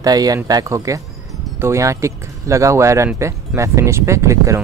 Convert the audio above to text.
ये अनपैक होके। तो यहाँ टिक लगा हुआ है रन पे, मैं फिनिश पे क्लिक करूँगा।